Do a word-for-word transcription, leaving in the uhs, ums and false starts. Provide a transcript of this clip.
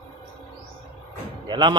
เดี๋ยวเรามา